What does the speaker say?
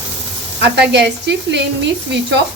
आता गॅसची फ्लेम मी switch off.